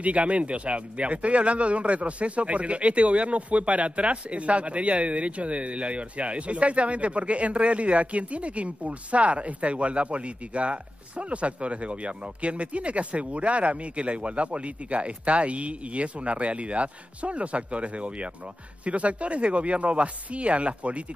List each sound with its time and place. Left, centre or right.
0.0 s a man's voice: right